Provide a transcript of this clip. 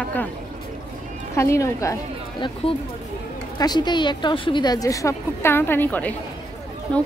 ফাঁকা, খালি নৌকা। এটা খুব কাশিতেই একটা অসুবিধা যে সব খুব টানাটানি করে। নৌকা।